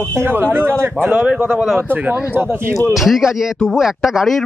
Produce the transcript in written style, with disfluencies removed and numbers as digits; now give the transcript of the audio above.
ভালোভাবেই কথা বলা হচ্ছে এখানে। ঠিক আছে, তবু একটা গাড়ির।